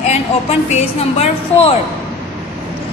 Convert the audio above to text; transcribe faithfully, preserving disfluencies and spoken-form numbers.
And open page number four.